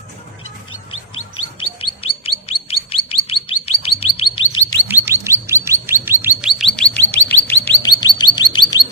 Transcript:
(no speech)